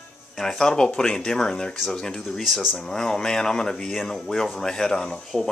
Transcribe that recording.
And I thought about putting a dimmer in there because I was going to do the recess. And I'm like, oh man, I'm going to be in way over my head on a whole